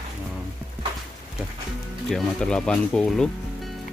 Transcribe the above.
Udah diameter 80.